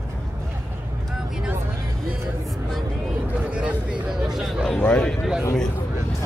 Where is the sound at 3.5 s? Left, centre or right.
Centre.